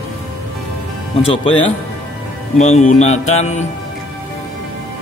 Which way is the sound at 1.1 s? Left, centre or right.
Centre.